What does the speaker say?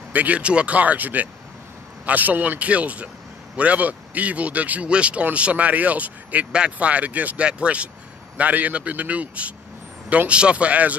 They get into a car accident, or someone kills them. Whatever evil that you wished on somebody else, it backfired against that person. Now they end up in the news. Don't suffer as